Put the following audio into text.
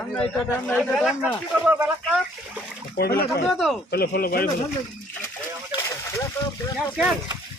ফেলো ফেলো, বাইরে ফেলো।